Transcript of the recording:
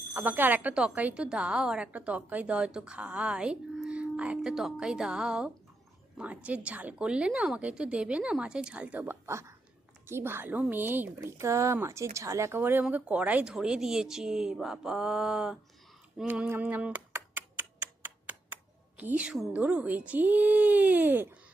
আমাকে আর একটা তরকারি তো দাও, আর একটা তরকারি দাও তো খাই, আর একটা তরকারি দাও। মাছের ঝাল করলে না আমাকে একটু দেবে না মাছের ঝাল তো? বাবা কি ভালো মেয়ে ইউরিকা, মাছের ঝাল একেবারে আমাকে কড়াই ধরে দিয়েছে বাবা। কি সুন্দর হয়েছে।